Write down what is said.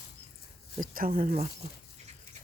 탕을 맞고.